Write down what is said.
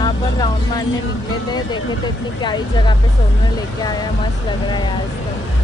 यहाँ पर राउंड मारने निकले थे, देखे थे इतनी प्यारी जगह पे सोनू ने लेके आया, मस्त लग रहा है यार इसका।